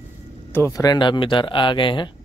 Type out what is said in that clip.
तो फ्रेंड हम इधर आ गए हैं।